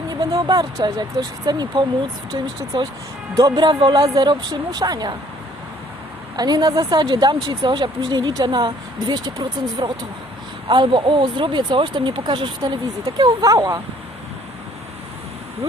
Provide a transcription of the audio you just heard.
Nie będę obarczać. Jak ktoś chce mi pomóc w czymś czy coś, dobra wola, zero przymuszania. A nie na zasadzie dam ci coś, a później liczę na 200% zwrotu. Albo o, zrobię coś, to mnie pokażesz w telewizji. Takiego wała.